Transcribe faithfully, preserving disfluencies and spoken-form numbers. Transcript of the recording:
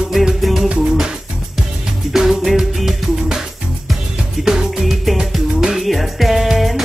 Meus brincos, te dou meus discos, te dou o que penso e até.